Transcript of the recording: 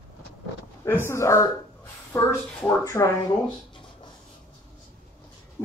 This is our first four triangles.